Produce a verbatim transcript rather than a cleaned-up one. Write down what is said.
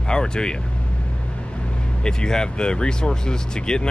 Power to you. If you have the resources to get